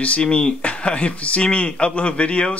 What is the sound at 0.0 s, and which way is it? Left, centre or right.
Speech, left.